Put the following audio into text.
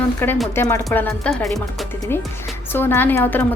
ಒಂದು ಕಡೆ ಮುದ್ದೆ ಮಾಡ್ಕೊಳ್ಳೋಣ ಅಂತ ರೆಡಿ ಮಾಡ್ಕೊತಿದ್ದೀನಿ. ಸೊ ನಾನು ಯಾವ ಥರ ಮುದ್ದೆ.